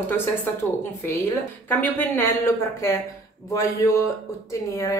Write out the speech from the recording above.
Se è stato un fail. Cambio pennello perché voglio ottenere.